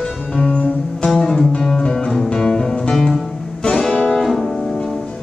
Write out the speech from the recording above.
(no speech)